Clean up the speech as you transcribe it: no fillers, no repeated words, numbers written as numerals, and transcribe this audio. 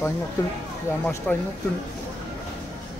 Strengertunut, jaamastrengertunut.